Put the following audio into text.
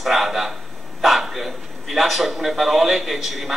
Strada. TAG. Vi lascio alcune parole che ci rimangono.